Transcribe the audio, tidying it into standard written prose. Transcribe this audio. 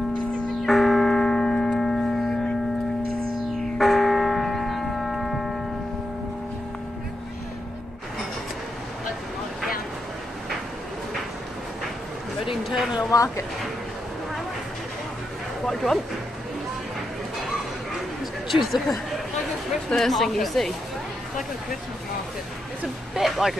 Reading Terminal Market. What do you want? Just choose the first thing you see. It's like a Christmas market. It's a bit like a